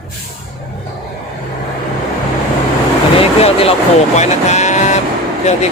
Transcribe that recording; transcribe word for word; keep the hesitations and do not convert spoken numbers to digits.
อันนี้เครื่องที่เราโขกไว้นะครับ เครื่องที่